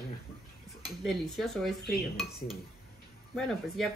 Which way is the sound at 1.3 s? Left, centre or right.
Centre.